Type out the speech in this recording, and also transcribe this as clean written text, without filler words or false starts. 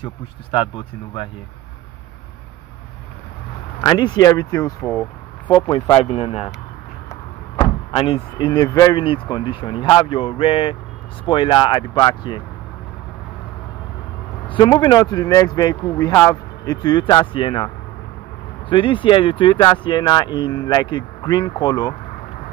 Your push to start button over here. And this here retails for 4.5 million naira, and it's in a very neat condition. You have your rear spoiler at the back here. So moving on to the next vehicle, we have a Toyota Sienna. So this here is a Toyota Sienna in like a green color.